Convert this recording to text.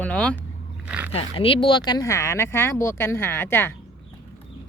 เนาะ ค่ะ อันนี้บัวกันหานะคะ บัวกันหาจ้ะ